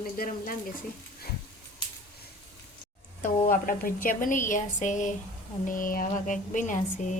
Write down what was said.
ગરમ લાગે છે. તો આપણા ભજીયા બની ગયા છે અને આવા કંઈક બન્યા છે.